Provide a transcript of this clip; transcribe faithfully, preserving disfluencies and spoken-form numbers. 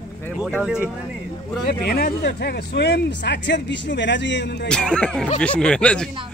ए भेनाजु त ठ्याक्क स्वयं साक्षात विष्णु भेनाजु यही हुनुहुन्थ्यो रहेछ। विष्णु भेनाजु।